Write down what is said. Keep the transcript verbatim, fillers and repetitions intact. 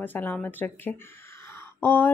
सलामत रखे। और।